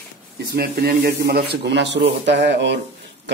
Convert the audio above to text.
इसमें pinion gear की मदद से घूमना शुरू होता है और।